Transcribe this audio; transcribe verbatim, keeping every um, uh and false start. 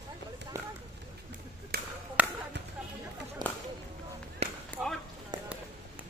Out.